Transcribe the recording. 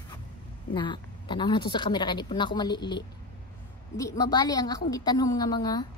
Na tanaw na to sa kamera kay di po na ako malili. Di mabali ang akong gitanom nga mga.